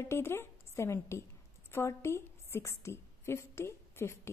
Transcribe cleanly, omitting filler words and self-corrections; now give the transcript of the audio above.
30 ಇದ್ದರೆ 70, 40 60, 50 50.